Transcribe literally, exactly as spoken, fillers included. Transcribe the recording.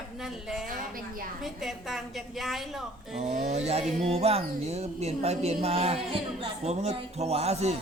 นั่นแหละ เป็นยาย ไม่แตกต่างจากยายหรอก อ๋อยายเป็นงูบ้างเดี๋ยวเปลี่ยนไปเปลี่ยนมา คนมันก็ผวาสิ